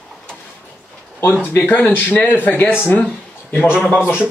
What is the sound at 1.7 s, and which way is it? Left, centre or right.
Speech, left.